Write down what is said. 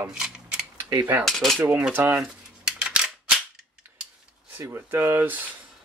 8 pounds. So let's do it one more time. See what it does.